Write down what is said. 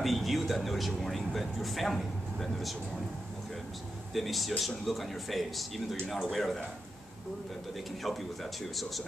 Be you that notice your warning, but your family that notice your warning. Okay, they may see a certain look on your face, even though you're not aware of that. But they can help you with that too. So.